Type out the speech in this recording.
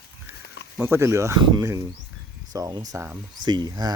มันก็จะเหลือ 1 2 3 4 5